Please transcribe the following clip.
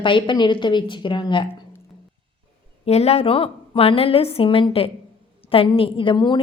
பைப்பை நிறுத்த வச்சுக்கிறாங்க. எல்லாரும் மணல், சிமெண்ட்டு, தண்ணி இதை மூணு.